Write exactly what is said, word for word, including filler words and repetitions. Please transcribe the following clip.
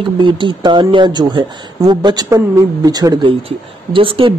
बेटी तान्या जो है वो बचपन में बिछड़ गई थी, जिसके।